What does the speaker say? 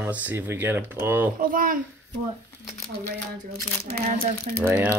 Let's see if we get a pull. Hold on. What? Oh, Rayon's opening. Rayon's opening. Rayon.